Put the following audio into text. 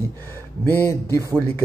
Mais défaut اللي.